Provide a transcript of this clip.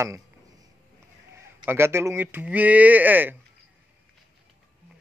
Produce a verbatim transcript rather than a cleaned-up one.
Panggah tulungi dhuwit eh.